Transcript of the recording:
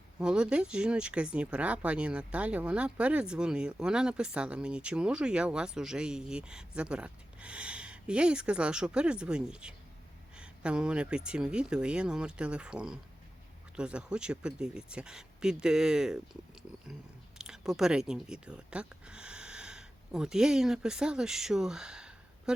Молодець жіночка з Дніпра, пані Наталя, вона передзвонила, вона написала мені, чи можу я у вас уже її забрати. Я їй сказала, що передзвоніть. Там у мене під цим відео є номер телефону. Хто захоче, подивиться. Під попереднім відео, так? От я їй написала, що